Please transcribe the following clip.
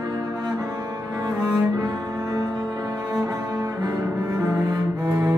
(no speech)